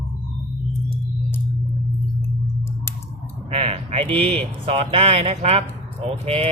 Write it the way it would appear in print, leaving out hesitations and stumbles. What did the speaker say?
ID สอดได้นะครับ โอเค